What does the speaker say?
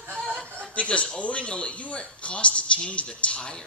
Because owning a, you know what it costs to change the tire?